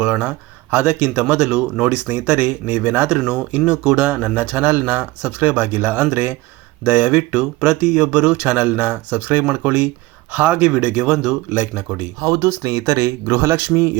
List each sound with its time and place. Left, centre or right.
0.0 s speech: right
8.4 s speech: right
11.5 s speech: right
12.2 s speech: right